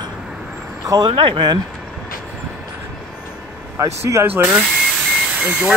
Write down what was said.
Call it a night, man. I see you guys later. Enjoy.